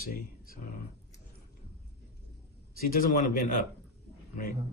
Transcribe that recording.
See, so see, it doesn't want to bend up, right?